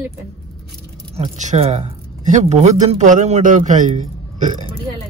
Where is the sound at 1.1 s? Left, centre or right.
Right.